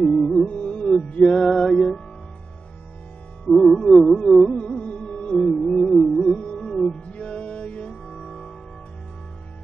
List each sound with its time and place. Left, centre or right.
0.0 s music: centre
0.5 s music: left
1.3 s music: centre
3.4 s music: centre
4.6 s music: centre
5.4 s music: centre
6.4 s music: left
6.7 s music: centre
7.1 s music: left